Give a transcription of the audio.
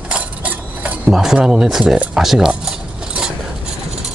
マフラーの熱で足が。